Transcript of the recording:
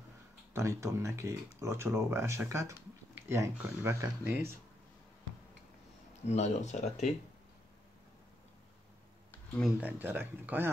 Tanítom neki locsoló verseket, ilyen könyveket néz. Nagyon szereti. Minden gyereknek ajánlom.